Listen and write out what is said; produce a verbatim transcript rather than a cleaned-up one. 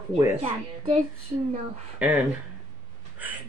With Yeah, that's enough. And.